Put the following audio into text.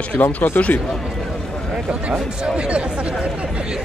10 km com o teu jeep. É capaz.